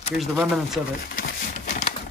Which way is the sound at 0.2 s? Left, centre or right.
Centre.